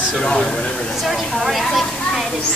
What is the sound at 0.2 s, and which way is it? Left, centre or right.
Speech, centre.